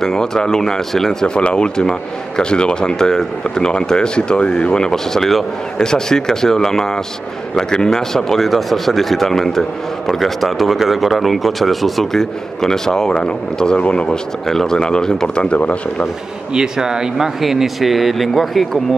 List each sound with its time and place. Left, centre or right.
0.0 s a man's voice: centre
1.3 s a man's voice: centre
14.4 s a man's voice: centre; by 16.1 s left
16.5 s speech: centre